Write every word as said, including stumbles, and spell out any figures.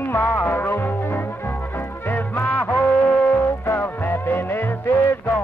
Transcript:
Tomorrow, since my hope of happiness is gone.